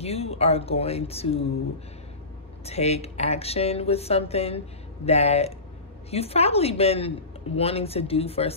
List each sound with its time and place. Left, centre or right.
0.0 s speech: centre
2.6 s speech: centre